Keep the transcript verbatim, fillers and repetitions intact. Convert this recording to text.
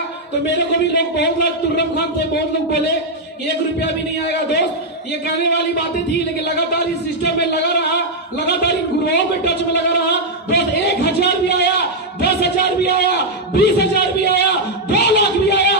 तो मेरे को भी लोग बहुत लोग तुर्रम खान थे, बहुत लोग बोले कि एक रुपया भी नहीं आएगा। दोस्त ये कहने वाली बातें थी, लेकिन लगातार इस सिस्टम में लगा रहा, लगातार इन गुरुओं के टच में लगा रहा। दोस्त एक हजार भी आया, दस हजार भी आया, बीस हजार भी आया, दो लाख भी आया।